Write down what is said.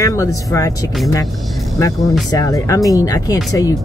Grandmother's fried chicken and macaroni salad. I mean, I can't tell you.